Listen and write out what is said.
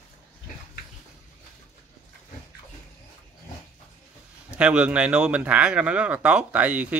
Heo rừng này nuôi mình thả ra nó rất là tốt, tại vì khi